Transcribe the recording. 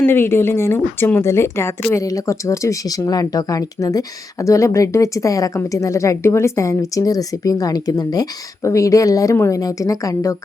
എന്റെ വീഡിയോയിൽ ഞാൻ ഉച്ച മുതൽ രാത്രി വരെയുള്ള കുറച്ച് കുറച്ച് വിശേഷങ്ങളാണ് കേട്ടോ കാണിക്കുന്നത്. അതുപോലെ ബ്രെഡ് വെച്ച് തയ്യാറാക്കാൻ പറ്റിയ നല്ലൊരു അടിപൊളി സാൻഡ്വിച്ചിന്റെ റെസിപ്പിയും കാണിക്കുന്നുണ്ട്. അപ്പോൾ വീഡിയോ എല്ലാവരും മുഴുവനായിട്ട് തന്നെ കണ്ടു.